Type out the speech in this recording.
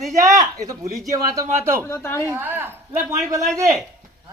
જા, એ તો ભૂલી જ વાતો વાતો. તો તાણી. લે, પાણી પલાળી દે.